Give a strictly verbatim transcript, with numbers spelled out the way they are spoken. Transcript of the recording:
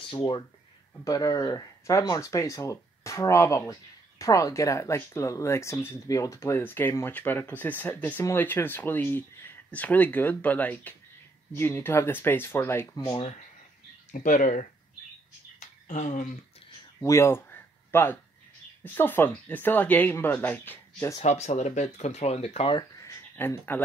Word, better. If I have more space, I would probably, probably get a like like something to be able to play this game much better, 'cause it's the simulation is really, it's really good, but like you need to have the space for like more better um wheel. But it's still fun. It's still a game, but like this helps a little bit controlling the car, and I like.